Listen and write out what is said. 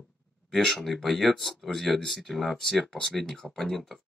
Бешеный боец, друзья, действительно, всех последних оппонентов.